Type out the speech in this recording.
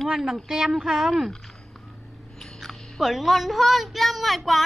Ngon bằng kem không? Còn ngon hơn kem ngoài quán.